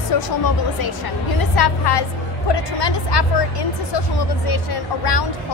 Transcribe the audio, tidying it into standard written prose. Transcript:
Social mobilization. UNICEF has put a tremendous effort into social mobilization around.